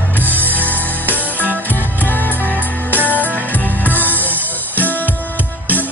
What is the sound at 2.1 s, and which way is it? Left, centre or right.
Music, left.